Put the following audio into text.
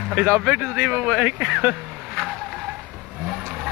His handbrake doesn't even work.